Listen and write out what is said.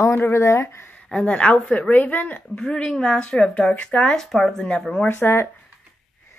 Over there. And then Outfit Raven, Brooding Master of Dark Skies, part of the Nevermore set.